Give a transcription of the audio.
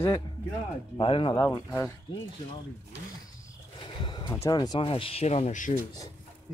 Is it? God, dude. I didn't know that one. Her. I'm telling you, someone has shit on their shoes.